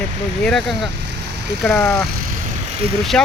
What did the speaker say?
చెట్లు ఏ రకంగా ఇక్కడ ఈ దృశ్యాలు.